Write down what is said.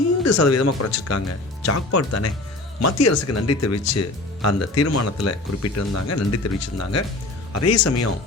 5% குறைச்சிருக்காங்க. Jackpot தானே. மத்திய அரசுக்கு நன்றி தெரிவித்து அந்த தீர்மானத்தில் குறிப்பிட்டிருந்தாங்க, நன்றி தெரிவிச்சிருந்தாங்க. அதே சமயம்